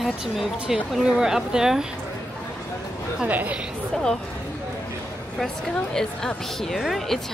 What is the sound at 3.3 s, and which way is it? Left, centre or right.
Speech, right.